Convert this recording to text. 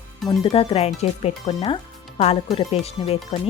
ముందుగా గ్రైండ్ చేసి పెట్టుకున్న పాలకూర పేస్ట్ని వేసుకొని.